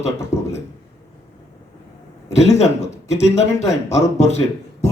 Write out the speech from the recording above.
একটা প্রবলেম, রিলিজিয়নগত। কিন্তু in the mean time ভারতবর্ষের।